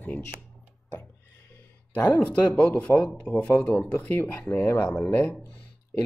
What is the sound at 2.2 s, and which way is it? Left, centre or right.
Speech, centre.